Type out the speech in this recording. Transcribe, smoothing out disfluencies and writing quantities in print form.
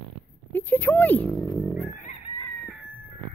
It's your toy.